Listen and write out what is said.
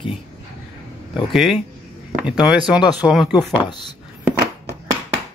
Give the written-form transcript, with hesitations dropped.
Aqui. Tá ok? Então essa é uma das formas que eu faço.